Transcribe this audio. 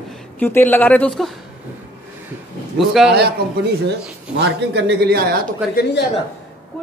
क्यों तेल लगा रहे थे उसका? उसका आया कंपनी से मार्किंग करने के लिए आया तो करके नहीं जाएगा।